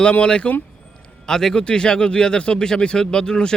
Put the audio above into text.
আসসালামু আলাইকুম। আজ 31শে আগস্ট 2024 আমি সৈয়দ বদরুল হোসেন।